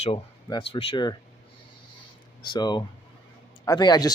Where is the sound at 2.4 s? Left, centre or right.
Centre.